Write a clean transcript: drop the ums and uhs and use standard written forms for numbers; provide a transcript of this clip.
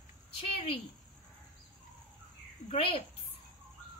Cherry, grapes.